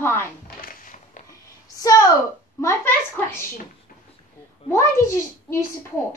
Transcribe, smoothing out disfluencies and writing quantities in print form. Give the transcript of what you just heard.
Pine. So, my first question. Why did you support